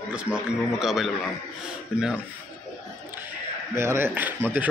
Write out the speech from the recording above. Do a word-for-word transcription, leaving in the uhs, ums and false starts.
അവിടെ സ്മോക്കിംഗ് റൂമൊക്കെ അവൈലബിൾ ആണ്. പിന്നെ വേറെ മദ്യ.